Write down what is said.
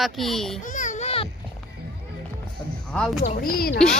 কি?